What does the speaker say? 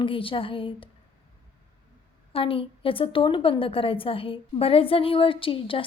घ्यायचे आहेत आणि याचं तोंड बंद करायचं आहे. बरेच जण ही वरची जास्त.